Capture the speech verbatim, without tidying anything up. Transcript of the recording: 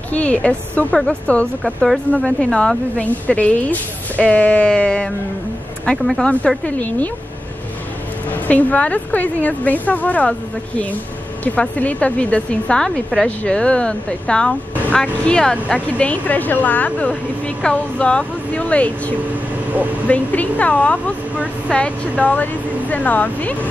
Aqui é super gostoso, quatorze e noventa e nove, vem três, é... Ai, como é que é o nome? Tortellini. Tem várias coisinhas bem saborosas aqui, que facilita a vida, assim, sabe? Pra janta e tal. Aqui, ó, aqui dentro é gelado e fica os ovos e o leite. Vem trinta ovos por sete dólares e dezenove.